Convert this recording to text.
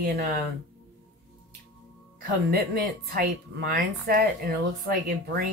In a commitment type mindset, and it looks like it